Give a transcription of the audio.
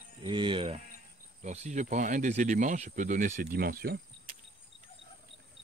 Et donc si je prends un des éléments, je peux donner ses dimensions.